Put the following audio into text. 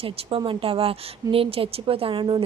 చచ్చిపోమంటావా? నేను చచ్చిపోతాను. నువ్వు.